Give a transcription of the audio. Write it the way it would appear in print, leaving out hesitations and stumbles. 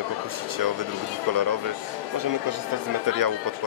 Pokusić się o wydruk dwukolorowy. Możemy korzystać z materiału.